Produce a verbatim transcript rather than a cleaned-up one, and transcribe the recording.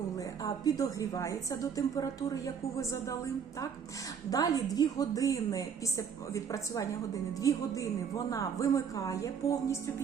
А, Підогрівається до температури, яку ви задали. Так? Далі дві години, після відпрацювання години, дві години вона вимикає повністю.